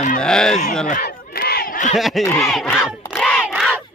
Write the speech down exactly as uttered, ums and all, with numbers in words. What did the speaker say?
Masalah.